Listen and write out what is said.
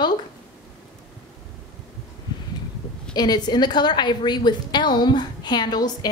And it's in the color ivory with elm handles.